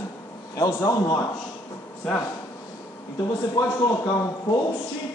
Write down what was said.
É usar o not, certo? Então você pode colocar um post.